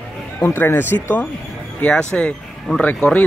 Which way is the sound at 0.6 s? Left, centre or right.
Left.